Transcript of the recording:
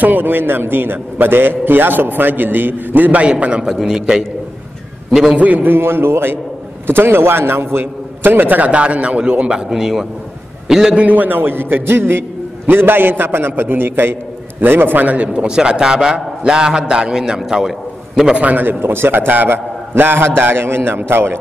Sõngd Wẽnnaam dĩinã bade tɩ yaa soab fãa gilli ned ba yen pa na n pa dũni ka ye. Neb n vɩɩm dũni wã n looge tɩ tõnd me wa n na n vɩɩm, tõnd me tara daar n na n wa loog n bas dũni wã. Rɩla dũni wã na n wa yika gilli, ned baa yen tã pa na n pa dũni ka ye. La nebã fãa na n leb n tʋg n sega taaba laasr daar Wẽnnaam taoore. Nebã fãa na n leb n tʋg n sega taaba laasr daar Wẽnnaam taoore.